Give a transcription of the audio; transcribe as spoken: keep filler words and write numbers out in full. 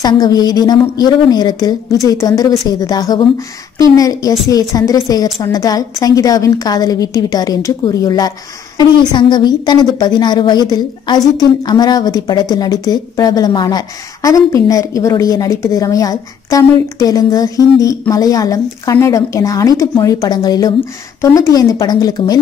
சங்கவியை தினமும் இரவு நேரத்தில் விஜய் தொந்தரவு செய்ததாகவும் பின்னர் எஸ் ஏ சந்திரசேகர் சொன்னதால் சங்கீதாவின் காதலை விட்டுவிட்டார் என்று கூறியுள்ளார். நடிகை சங்கவி தனது பதினாறு வயதில் அஜித்தின் அமராவதி படத்தில் நடித்து பிரபலமானார். அதன் பின்னர் இவருடைய நடிப்பு திறமையால் தமிழ், தெலுங்கு, ஹிந்தி, மலையாளம், கன்னடம் என அனைத்து மொழி படங்களிலும் தொண்ணூத்தி ஐந்து படங்களுக்கு மேல்.